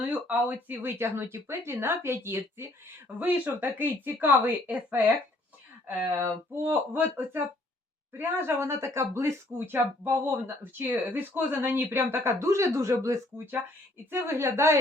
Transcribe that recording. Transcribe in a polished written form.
А оці витягнуті петлі на п'ятірці. Вийшов такий цікавий ефект. Оця пряжа, вона така блискуча, бавовна чи віскоза на ній прям така дуже-дуже блискуча. І це виглядає.